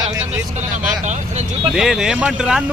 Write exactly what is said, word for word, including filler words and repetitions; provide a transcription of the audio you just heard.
నేనేమంటున్నా?